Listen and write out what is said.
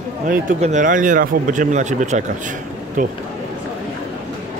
No i tu generalnie, Rafał, będziemy na ciebie czekać. Tu.